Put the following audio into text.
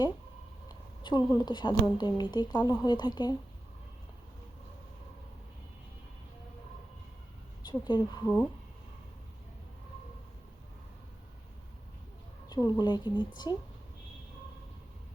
চুলগুলো তো সাধারণত এমনিতেই কালো হয়ে থাকে। চোখের ভ্রু, চুলগুলো এঁকে নিচ্ছি।